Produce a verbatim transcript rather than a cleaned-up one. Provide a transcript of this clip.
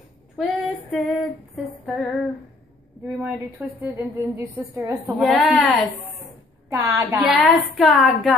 Twisted Sister. Do we want to do Twisted and then do Sister as the last? Yes. Gaga. Yes, Gaga.